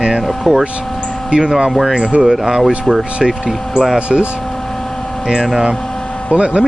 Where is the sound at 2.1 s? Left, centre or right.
Right.